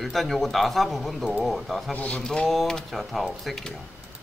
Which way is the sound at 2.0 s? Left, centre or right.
Left.